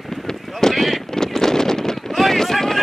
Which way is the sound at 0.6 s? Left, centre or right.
Centre.